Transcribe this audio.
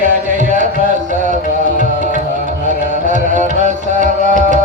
Jaya Basava, Hara Hara Basava.